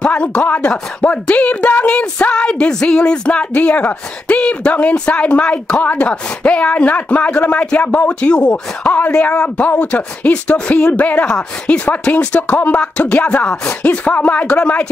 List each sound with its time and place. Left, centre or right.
0.0 s speech: centre